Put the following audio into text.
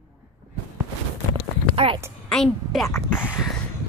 Alright, I'm back.